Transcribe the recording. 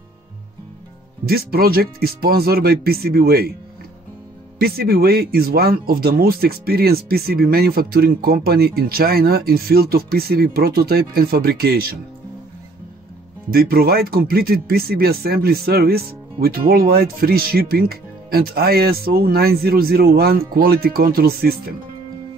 This project is sponsored by PCBWay. PCBWay is one of the most experienced PCB manufacturing company in China in field of PCB prototype and fabrication. They provide completed PCB assembly service with worldwide free shipping and ISO 9001 quality control system.